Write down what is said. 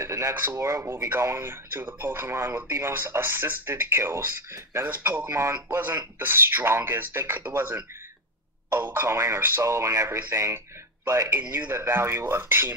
The next war will be going to the Pokemon with the most assisted kills. Now this Pokemon wasn't the strongest, it wasn't OHKOing or soloing everything, but it knew the value of team.